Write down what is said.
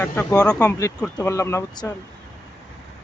একটা ঘরও কমপ্লিট করতে পারলাম না, বুঝছেন?